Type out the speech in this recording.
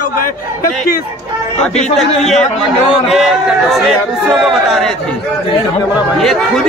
गए कल केस। अभी तक ये बटोगे कटोगे दूसरों को बता रहे थे, ये खुद।